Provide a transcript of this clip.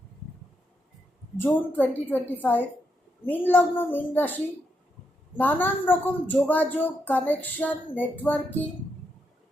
June 2025, মীন লগ্ন, মীন রাশি, নানান রকম যোগাযোগ, কানেকশন, নেটওয়ার্কিং।